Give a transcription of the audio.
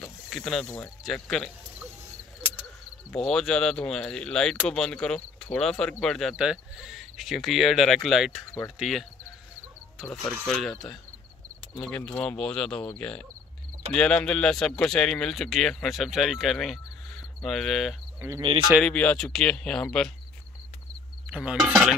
कितना धुआं है, चेक करें, बहुत ज़्यादा धुआं है जी। लाइट को बंद करो, थोड़ा फ़र्क पड़ जाता है क्योंकि ये डायरेक्ट लाइट पड़ती है, थोड़ा फ़र्क पड़ जाता है, लेकिन धुआं बहुत ज़्यादा हो गया है जी। अल्हम्दुलिल्लाह सबको सहरी मिल चुकी है और सब सहरी कर रहे हैं और अभी मेरी सहरी भी आ चुकी है यहाँ पर। हम सालन।